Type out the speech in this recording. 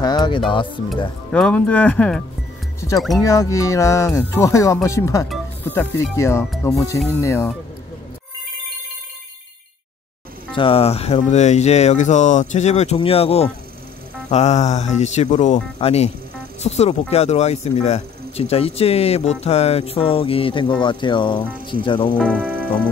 다양하게 나왔습니다. 여러분들 진짜 공유하기랑 좋아요 한 번씩만 부탁드릴게요. 너무 재밌네요. 자, 여러분들 이제 여기서 채집을 종료하고 이제 집으로, 아니 숙소로 복귀하도록 하겠습니다. 진짜 잊지 못할 추억이 된 것 같아요. 진짜 너무 너무.